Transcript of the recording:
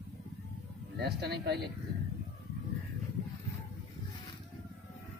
লেজটা নেই পাইলে।